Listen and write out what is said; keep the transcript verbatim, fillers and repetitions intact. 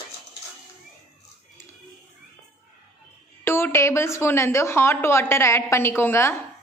Two table spoon வந்து hot water add பண்ணிக்கோங்க.